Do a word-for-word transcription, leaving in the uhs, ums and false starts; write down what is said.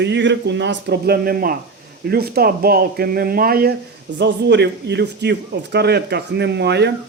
Y у нас проблем нема. Люфта балки немає, зазорів і люфтів в каретках немає.